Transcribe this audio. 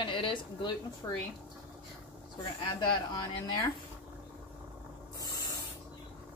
And it is gluten-free, so we're going to add that on in there.